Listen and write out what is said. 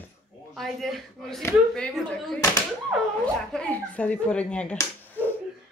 Ajde, moraš i pripremimo, čekaj. Čekaj. Sedi pored njega.